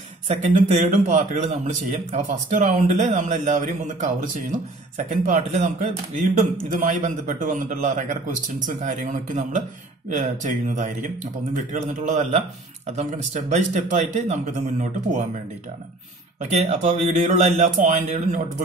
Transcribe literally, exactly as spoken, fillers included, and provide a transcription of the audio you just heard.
സെക്കൻഡും തേർഡും പാർട്ടുകൾ നമ്മൾ ചെയ്യും. അപ്പൊ ഫസ്റ്റ് റൗണ്ടിൽ നമ്മൾ എല്ലാവരും ഒന്ന് കവർ ചെയ്യുന്നു. സെക്കൻഡ് പാർട്ടിൽ നമുക്ക് വീണ്ടും ഇതുമായി ബന്ധപ്പെട്ട് വന്നിട്ടുള്ള റെഗർ ക്വസ്റ്റ്യൻസും കാര്യങ്ങളൊക്കെ നമ്മൾ ചെയ്യുന്നതായിരിക്കും. അപ്പൊ ഒന്നും വിട്ടുകളഞ്ഞിട്ടുള്ളതല്ല, അത് നമുക്ക് സ്റ്റെപ്പ് ബൈ സ്റ്റെപ്പായിട്ട് നമുക്കിത് മുന്നോട്ട് പോകാൻ വേണ്ടിയിട്ടാണ്. ഓക്കെ, അപ്പൊ വീഡിയോയിലുള്ള എല്ലാ പോയിന്റുകളും നോട്ട്ബുക്ക്.